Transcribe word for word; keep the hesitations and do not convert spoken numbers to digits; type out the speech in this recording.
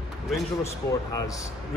Range Rover Sport has